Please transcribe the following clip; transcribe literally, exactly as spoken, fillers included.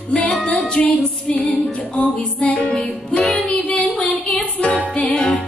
Let the dreidel spin, you always let me win, even when it's not fair.